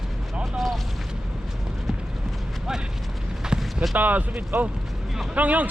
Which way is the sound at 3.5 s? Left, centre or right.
Right.